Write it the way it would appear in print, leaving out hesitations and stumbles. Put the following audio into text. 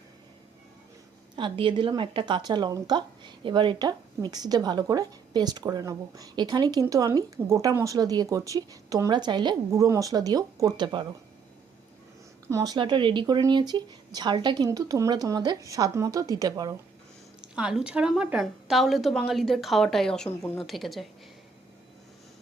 আর দিয়ে দিলাম একটা কাঁচা লঙ্কা। এবার এটা মিক্সিতে ভালো করে পেস্ট করে নেব। এখানে কিন্তু আমি গোটা মশলা দিয়ে করছি, তোমরা চাইলে গুঁড়ো মশলা দিয়েও করতে পারো। মশলাটা রেডি করে নিয়েছি। ঝালটা কিন্তু তোমরা তোমাদের স্বাদ মতো দিতে পারো। আলু ছাড়া মাটন, তাহলে তো বাঙালিদের খাওয়াটাই অসম্পূর্ণ থেকে যায়।